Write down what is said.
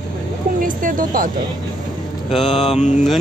Cum este dotată? În